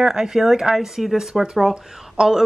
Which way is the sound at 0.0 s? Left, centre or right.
Centre.